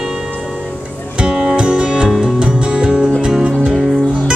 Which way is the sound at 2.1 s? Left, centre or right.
Centre.